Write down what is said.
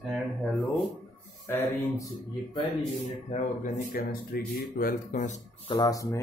And haloarenes. ये पहली unit है ऑर्गेनिक केमिस्ट्री की 12th class में।